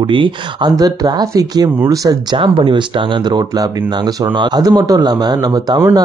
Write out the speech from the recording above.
கூடி அந்த டிராஃபிக்கே முழுசா ஜாம் பண்ணி வச்சுட்டாங்க அந்த ரோட்ல அப்படின்னு நாங்க சொல்லணும். அது மட்டும் இல்லாம நம்ம தமிழ்நாடு.